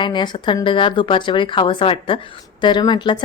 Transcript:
नाही, असं थंडगार दुपारच्या वेळी खावंसं वाटतं. तर म्हटलं.